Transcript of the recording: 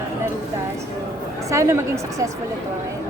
na ruta. So, sana maging successful ito. And